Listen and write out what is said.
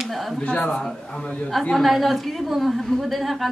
Bijara ameliyat. Ez ameliyat kirî bûm, min got heq.